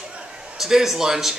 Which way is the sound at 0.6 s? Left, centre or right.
Centre.